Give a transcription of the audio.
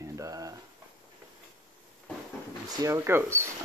And see how it goes.